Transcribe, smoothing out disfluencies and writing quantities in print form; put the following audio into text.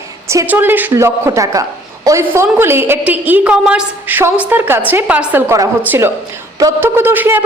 46 লক্ষ টাকা। ওই ফোনগুলি একটি ই-কমার্স সংস্থার কাছে পার্সেল করা হচ্ছিল। প্রত্যক্ষদর্শী।